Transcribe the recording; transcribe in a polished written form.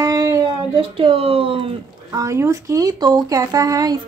मैं just use की तो कैसा है।